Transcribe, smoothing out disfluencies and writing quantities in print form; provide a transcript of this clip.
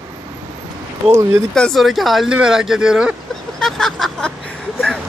Oğlum, yedikten sonraki halini merak ediyorum.